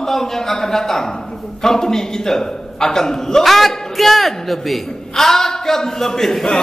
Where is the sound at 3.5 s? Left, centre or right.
Centre.